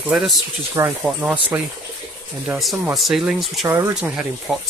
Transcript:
Lettuce, which is growing quite nicely, and some of my seedlings, which I originally had in pots.